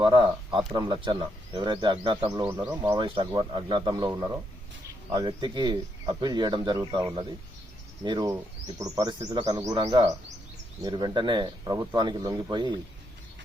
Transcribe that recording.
ద్వారా ఆత్రం లచ్చన్న ఎవరైతే అజ్ఞాతంలో ఉన్నారో, మావోయిస్ట్ అజ్ఞాతంలో ఉన్నారో ఆ వ్యక్తికి అప్పీల్ చేయడం జరుగుతూ ఉన్నది. మీరు ఇప్పుడు పరిస్థితులకు అనుగుణంగా మీరు వెంటనే ప్రభుత్వానికి లొంగిపోయి.